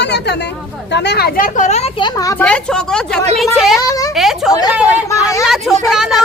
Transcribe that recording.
તમે હાજર કરો ને, કેમ હા? જે છોકરો જખમી છે એ છોકરાએ આમના છોકરાનો.